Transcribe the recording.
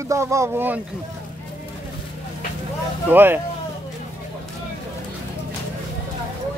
Da Bavônico. Olha.